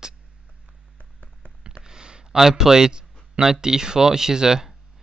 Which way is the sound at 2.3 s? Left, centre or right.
Centre.